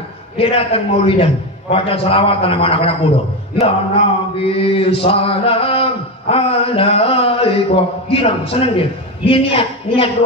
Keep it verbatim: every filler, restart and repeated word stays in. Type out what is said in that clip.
Dia datang maulidan, baca selawatan sama anak-anak muda. Ya Nabi salam alaikum. Girang, senang dia. Dia niat, niat.